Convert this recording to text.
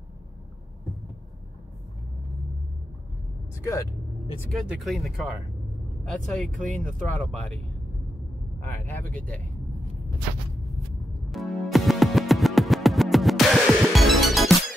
It's good. It's good to clean the car. That's how you clean the throttle body. All right, have a good day.